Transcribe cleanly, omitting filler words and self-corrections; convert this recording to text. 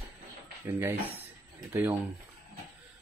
Yun guys, ito yung